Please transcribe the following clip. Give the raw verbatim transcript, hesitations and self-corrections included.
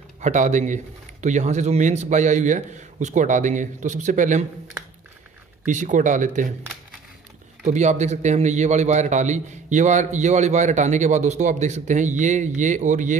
हटा देंगे। तो यहाँ से जो मेन सप्लाई आई हुई है उसको हटा देंगे। तो सबसे पहले हम इसी को हटा लेते हैं। तो अभी आप देख सकते हैं हमने ये वाली वायर हटा ली। ये वायर ये वाली वायर हटाने के बाद दोस्तों आप देख सकते हैं ये ये और ये।